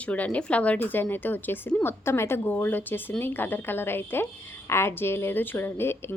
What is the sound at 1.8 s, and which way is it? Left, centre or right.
Speech, left.